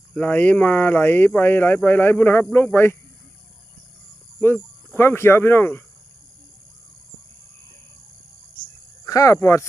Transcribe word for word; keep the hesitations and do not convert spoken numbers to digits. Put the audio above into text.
ไหลมาไหลไปไหลไปไหลพุ่นนะครับลงไป มึงความเขียวพี่น้อง ข้าวปลอด